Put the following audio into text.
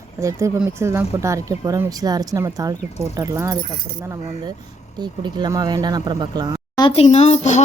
அதை எடுத்து இப்போ மிக்சியில் தான் போட்டு அரைக்க போகிறோம். மிக்சியில் அரைச்சி நம்ம தாளிப்பு போட்டுடலாம். அதுக்கப்புறம் தான் நம்ம வந்து டீ குடிக்கலாமா வேண்டாம்னு அப்புறம் பார்க்கலாம். பார்த்திங்கன்னா.